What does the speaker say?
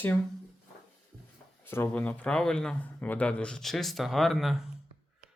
Зроблено правильно, вода дуже чиста, гарна.